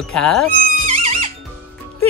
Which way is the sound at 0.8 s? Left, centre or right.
Right.